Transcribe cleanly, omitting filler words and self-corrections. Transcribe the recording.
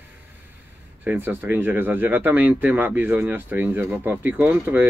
Senza stringere esageratamente, ma bisogna stringerlo. Porti contro e